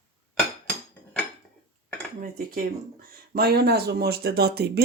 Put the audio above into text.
Ви такий майонезу можете дати.